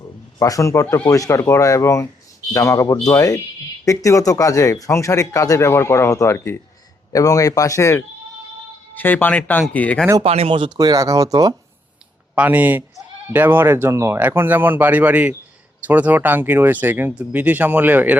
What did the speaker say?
বাসনপত্র পরিষ্কার করা এবং জামা কাপড় ধোয়ায় ব্যক্তিগত কাজে, সাংসারিক কাজে ব্যবহার করা হতো আর কি। এবং এই পাশের সেই পানির ট্যাঙ্কি, এখানেও পানি মজুত করে রাখা হতো পানি ব্যবহারের জন্য। এখন যেমন বাড়ি বাড়ি ছোট ছোট ট্যাঙ্কি রয়েছে, কিন্তু ব্রিটিশ আমলে।